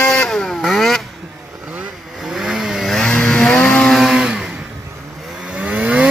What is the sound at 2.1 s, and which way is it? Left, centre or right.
Vehicle, centre.